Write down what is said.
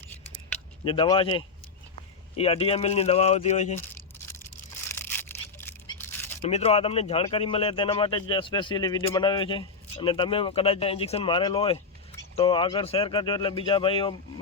જે દવા છે એ 2.5 mlની દવા આવતી હોય છે. મિત્રો, આ તમને જાણકારી મળે તેના માટે જ સ્પેશિયલી વિડીયો બનાવ્યો છે અને તમે કદાચ ઇન્જેક્શન મારેલો હોય તો આગળ શેર કરજો, એટલે બીજા ભાઈઓ.